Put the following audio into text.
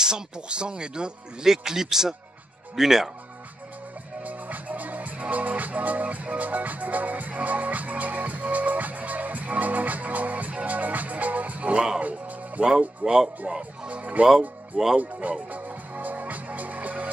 100% et de l'éclipse lunaire. Waouh, waouh, waouh, waouh, waouh, waouh, waouh.